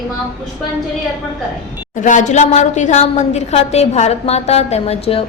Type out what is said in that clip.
પુષ્પાંજલિ અર્પણ કરાઈ. રાજુલા મારુતિધામ મંદિર ખાતે ભારત માતા તેમજ